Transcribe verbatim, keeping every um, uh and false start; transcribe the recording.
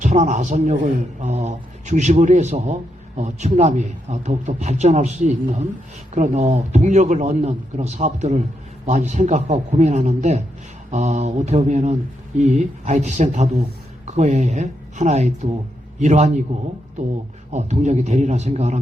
천안 아산역을 어, 중심으로 해서 어, 충남이 어, 더욱더 발전할 수 있는 그런 어, 동력을 얻는 그런 사업들을 많이 생각하고 고민하는데 어, 어떻게 보면은 이 아이티센터도 그거의 하나의 또 일환이고 또 어, 동력이 되리라 생각을 합니다.